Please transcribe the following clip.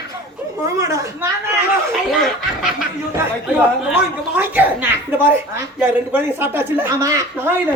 மாமாடா. மாமா. ஐயோ, இங்க வா, இங்க வாங்க. இந்த பாரு, என் ரெண்டு குழந்தைங்க சாப்பிட்டாச்சு இல்ல? ஆமா. நான்.